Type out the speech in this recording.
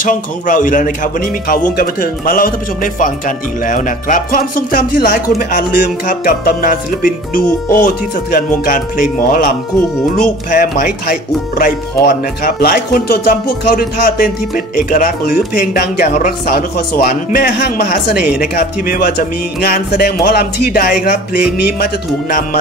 ช่องของเราอีกแล้วนะครับวันนี้มีข่าววงการบันเทิงมาเล่าให้ท่านผู้ชมได้ฟังกันอีกแล้วนะครับความทรงจำที่หลายคนไม่อาจลืมครับกับตำนานศิลปินดูโอที่สะเทือนวงการเพลงหมอลำคู่หูลูกแพรไหมไทยอุไรพรนะครับหลายคนจดจำพวกเขาด้วยท่าเต้นที่เป็นเอกลักษณ์หรือเพลงดังอย่างรักสาวนครสวรรค์แม่ห้างมหาเสน่ห์นะครับที่ไม่ว่าจะมีงานแสดงหมอลำที่ใดครับเพลงนี้มักจะถูกนำมา